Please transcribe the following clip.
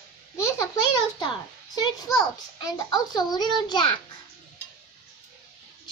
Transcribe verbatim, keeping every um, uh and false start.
This is a Play-Doh star, so it floats, and also Little Jack.